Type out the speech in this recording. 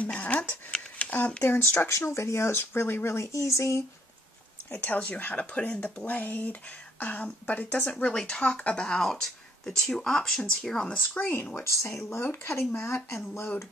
Mat. Their instructional video is really, really easy. It tells you how to put in the blade, but it doesn't really talk about the two options here on the screen, which say load cutting mat and load